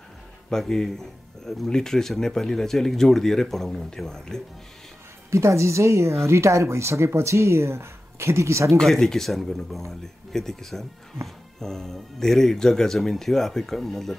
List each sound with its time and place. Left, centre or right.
0.5 s speech: centre
5.3 s speech: right
8.7 s speech: centre